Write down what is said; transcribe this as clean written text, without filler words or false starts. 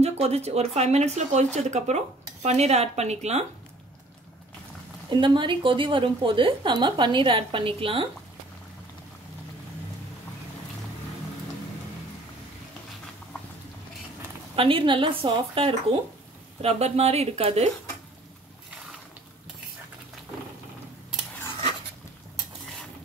கொஞ்சம் கொதிச்சு ஒரு 5 மினிட்ஸில் கொதிச்சதுக்கப்புறம் பன்னீர் ஆட் பண்ணிக்கலாம். இந்த மாதிரி கொதி வரும் போது நம்ம பன்னீர் ஆட் பண்ணிக்கலாம். பன்னீர் நல்லா சாஃப்டாக இருக்கும், ரப்பர் மாதிரி இருக்காது.